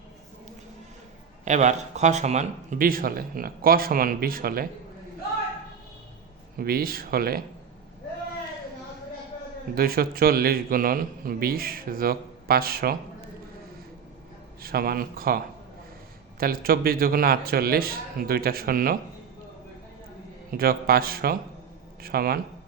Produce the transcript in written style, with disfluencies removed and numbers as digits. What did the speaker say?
এবার খ সমান 20 হলে, না, ক সমান 20 হলে, 20 হলে 240 গুণন 20 যোগ 500 সমান খ। তাহলে 24 দুগুণ 48, দুইটা শূন্য, যোগ 500 সমান।